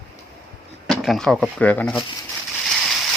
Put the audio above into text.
การเข้ากับเกลือกันนะครับ